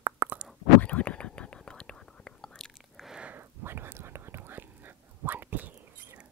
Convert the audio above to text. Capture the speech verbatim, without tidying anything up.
One, one, one, one, one, one, one, one, one, one, one. One, one, one, one, one. One piece.